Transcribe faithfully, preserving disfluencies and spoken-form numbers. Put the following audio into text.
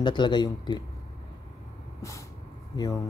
Talaga yung click. Yung